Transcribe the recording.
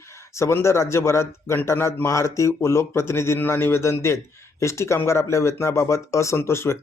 सबंध राज्यभरात घंटानाद, महाआरती व लोकप्रतिनिधींना निवेदन देत एसटी कामगार आपल्या वेतनाबाबत असंतोष व्यक्त.